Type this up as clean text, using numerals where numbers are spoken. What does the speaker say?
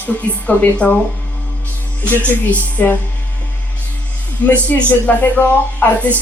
Sztuki z kobietą. Rzeczywiście. Myślisz, że dlatego artyści